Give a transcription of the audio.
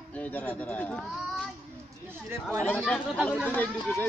এই দাঁড়া দাঁড়া।